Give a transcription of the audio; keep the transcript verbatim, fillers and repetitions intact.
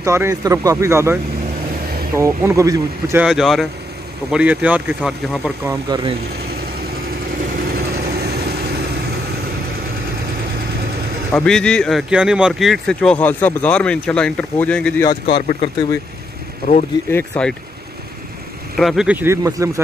तारें इस तरफ काफ़ी ज़्यादा हैं तो उनको भी बचाया जा रहा है, तो बड़ी एहतियात के साथ यहाँ पर काम कर रहे हैं जी। अभी जी कियानी मार्केट से चौक खालसा बाज़ार में इंशाल्लाह इंटर हो जाएंगे जी आज कारपेट करते हुए रोड की एक साइड। ट्रैफिक के शदीद मसले मसाइल।